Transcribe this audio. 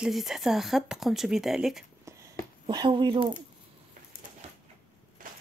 التي تحتها خط قمت بذلك. أحول.